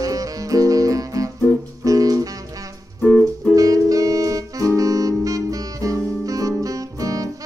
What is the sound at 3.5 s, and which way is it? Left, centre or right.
Saxophone, right.